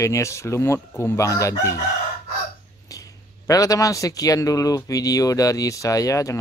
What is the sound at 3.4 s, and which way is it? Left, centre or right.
Speech, left.